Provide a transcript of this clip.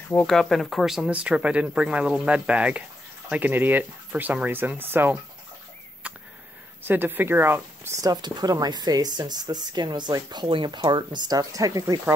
Woke up, and of course on this trip I didn't bring my little med bag, like an idiot for some reason. So I had to figure out stuff to put on my face since the skin was like pulling apart and stuff. Technically,